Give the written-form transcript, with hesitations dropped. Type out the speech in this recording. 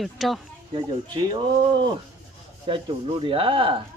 Trâu. Gia chủ trí ô, gia chủ luôn đi á.